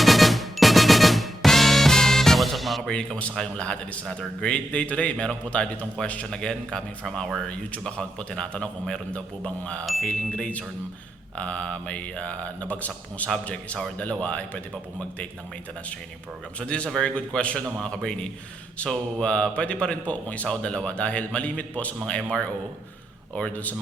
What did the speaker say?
What's up, mga kabrainy? Kamusta kayong lahat? It is another great day today. Meron po tayo ditong question again coming from our YouTube account po. Tinatanong kung meron daw po bang failing grades or may nabagsak pong subject, isa or dalawa, ay pwede pa pong mag-take ng maintenance training program. So this is a very good question ng mga kabrainy. So pwede pa rin po kung isa o dalawa dahil malimit po sa mga MRO or dun sa